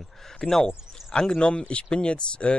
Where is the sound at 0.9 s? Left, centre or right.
Centre.